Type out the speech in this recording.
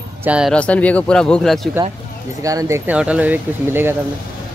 रोशन भैया को पूरा भूख लग चुका है, जिस कारण देखते हैं होटल में भी कुछ मिलेगा तब ना।